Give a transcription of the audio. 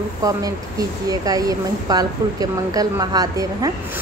Comment कीजिएगा। ये महिपालपुर के मंगल महादेव हैं।